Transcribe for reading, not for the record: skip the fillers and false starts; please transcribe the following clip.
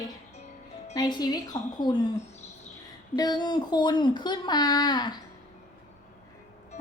ในชีวิตของคุณ ดึงคุณขึ้นมา